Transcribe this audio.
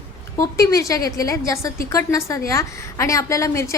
पोपटी मिरच्या घेतलेल्या आहेत, जास्त तिखट नसतात या. आणि आपल्याला मिरच्या.